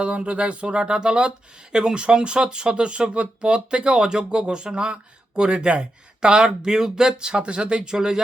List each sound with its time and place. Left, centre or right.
0.0 s speech: right
7.9 s speech: right